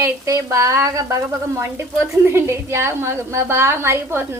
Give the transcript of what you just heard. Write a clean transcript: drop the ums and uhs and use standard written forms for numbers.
అయితే బాగా బగబగ మండిపోతుందండి, బాగా మరిగిపోతుంది.